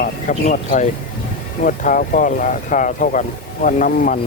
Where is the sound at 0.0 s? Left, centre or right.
Left.